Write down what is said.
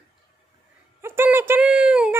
Acan, acan.